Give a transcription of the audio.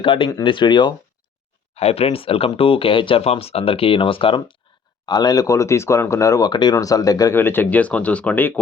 Recording in this video. Hi friends, welcome to KHR Farms. అందరికీ నమస్కారం. ఆన్లైన్లో కోళ్ళు తీసుకోవాలనుకున్నారు, ఒకటి రెండు సార్లు దగ్గరికి వెళ్ళి చెక్ చేసుకొని చూసుకోండి.